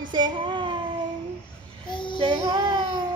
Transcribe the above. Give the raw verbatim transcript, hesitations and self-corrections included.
Say hi. Say hi.